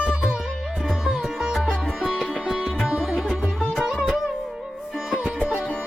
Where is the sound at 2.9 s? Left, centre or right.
Centre.